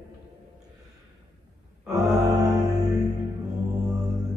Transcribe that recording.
I